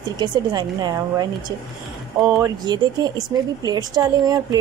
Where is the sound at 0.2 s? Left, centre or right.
Centre.